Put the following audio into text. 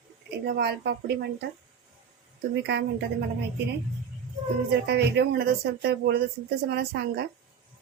याला वालपापडी म्हणतात. तुम्ही काय म्हणता ते मला माहिती नाही. तुम्ही जर काय वेगळं म्हणत असाल तर, बोलत असाल तर मला सांगा.